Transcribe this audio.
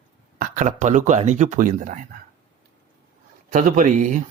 అక్కడ పలుకు అణిగిపోయింది నాయన. తదుపరి.